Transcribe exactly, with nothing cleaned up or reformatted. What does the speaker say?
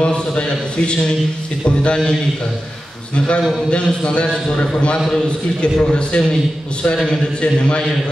Себе як освічений відповідальний лікар. Михайло Володимирович належить до реформаторів, оскільки прогресивний у сфері медицини, має.